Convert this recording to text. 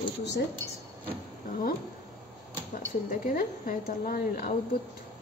Auto set اهو، بقفل ده كده، هيطلع لي ال output.